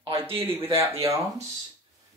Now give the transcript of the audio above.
Ideally without the arms.